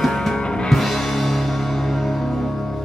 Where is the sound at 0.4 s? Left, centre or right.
Left.